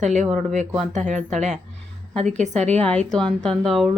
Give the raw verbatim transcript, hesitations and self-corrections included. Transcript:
ಹೊರಡಬೇಕು ಅಂತ ಹೇಳ್ತಾಳೆ. ಅದಕ್ಕೆ ಸರಿ ಆಯಿತು ಅಂತಂದು ಅವಳು.